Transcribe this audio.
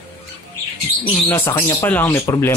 Nasa kanya pa lang, may problema.